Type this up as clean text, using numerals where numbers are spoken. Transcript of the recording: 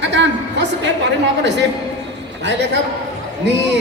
อาจารย์ขอสเก็ตบอร์ดให้น้องก็หน่อยสิ ไปเลยครับ นี่